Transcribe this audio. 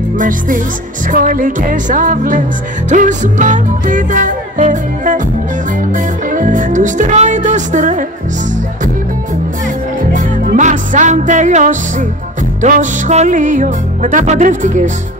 Μες στις σχολικές αύλες τους μαθητές τους τρώει το στρες. Μα σαν τελειώσει το σχολείο, μετά παντρεύτηκες.